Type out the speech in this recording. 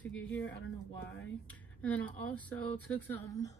To get here. I don't know why. And then I also took some